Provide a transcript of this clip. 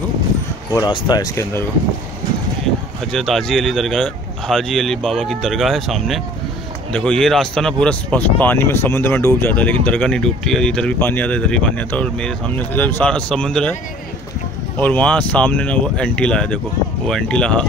वो रास्ता है इसके अंदर। वो हज़रत हाजी अली दरगाह, हाजी अली बाबा की दरगाह है सामने। देखो ये रास्ता ना पूरा पानी में, समुद्र में डूब जाता है, लेकिन दरगाह नहीं डूबती है। इधर भी पानी आता है, इधर भी पानी आता है। और मेरे सामने इधर सारा समुद्र है और वहाँ सामने ना वो एंटीला है। देखो वो एंटीला।